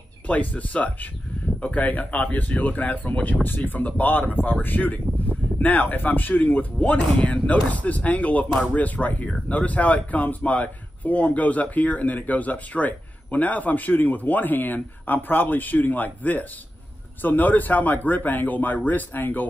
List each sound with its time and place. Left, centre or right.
0.3 s speech: left